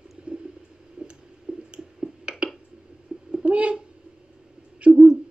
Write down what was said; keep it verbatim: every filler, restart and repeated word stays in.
Kom her. Shogun.